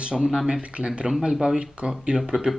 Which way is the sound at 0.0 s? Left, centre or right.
Right.